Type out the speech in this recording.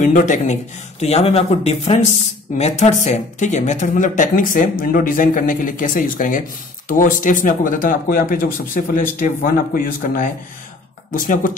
Window technique. तो यहाँ पे मैं आपको डिफरेंट मेथड्स है, ठीक है, मेथड मतलब टेक्निक्स है विंडो डिजाइन करने के लिए कैसे यूज करेंगे, तो वो स्टेप्स मैं आपको बताता हूँ। आपको यहाँ पे जो सबसे पहले स्टेप 1 आपको यूज करना है, उसमें आपको